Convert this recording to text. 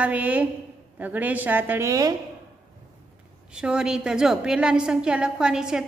આવે? તગડે સાતડે સોરી. તો જો, પહેલાંની સંખ્યા લખવાની છે.